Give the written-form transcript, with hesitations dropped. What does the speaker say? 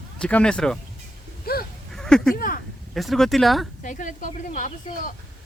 ಚಿಕ್ಕಮ್ಮನ ಹೆಸರು? ಹೆಸರು ಗೊತ್ತಿಲ್ಲ. ಸೈಕಲ್ ಎತ್ಕೊಬಿಡ್ತೀನಿ ವಾಪಸ್ಸು.